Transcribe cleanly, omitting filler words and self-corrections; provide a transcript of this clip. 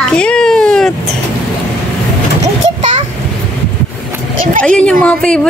Cute! Ang kita. Iba, Ayun yung mga favorite.